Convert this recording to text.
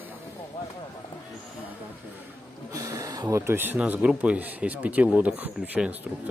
Вот, то есть у нас группа из 5 лодок, включая инструктора.